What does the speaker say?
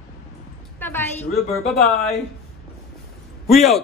Bye-bye. Mr. Wilbur, bye-bye. We out!